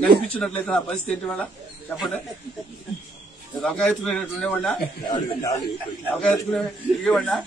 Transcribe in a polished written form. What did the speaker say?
కనిపించినట్లయితే నా పరిస్థితి ఏంటి మేడం చెప్పండి? తలకాయ ఎత్తుకునేటట్టు ఉండేవాడినా? తలకాయ ఎత్తుకునే తిరిగేవాడినా?